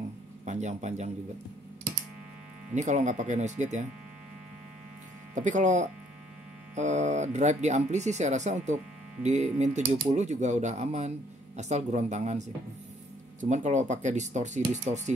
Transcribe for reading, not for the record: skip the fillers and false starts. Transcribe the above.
Panjang-panjang juga. Ini kalau nggak pakai noise gate ya. Tapi kalau drive di ampli sih saya rasa untuk di min 70 juga udah aman, asal ground tangan sih. Cuman kalau pakai distorsi-distorsi.